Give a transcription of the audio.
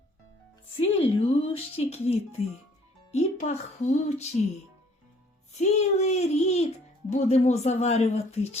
Цілющі квіти і пахучі. Цілий рік будемо заварювати.